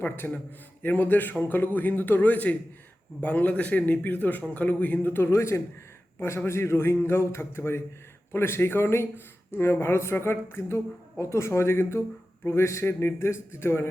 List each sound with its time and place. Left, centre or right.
0.0 s a man's voice: left